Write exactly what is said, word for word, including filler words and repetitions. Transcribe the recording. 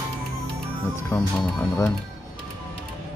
Jetzt komm, hau noch einen rein.